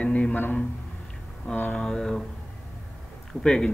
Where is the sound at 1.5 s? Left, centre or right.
Centre.